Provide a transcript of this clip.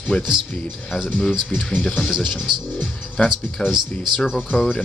With speed as it moves between different positions. That's because the servo code and